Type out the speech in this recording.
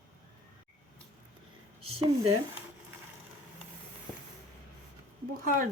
Şimdi bu harcı.